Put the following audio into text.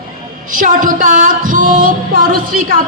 শঠতা, ক্ষোভ, পরশ্রী।